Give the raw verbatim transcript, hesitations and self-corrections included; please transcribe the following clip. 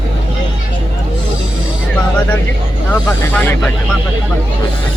બાબા. હવે.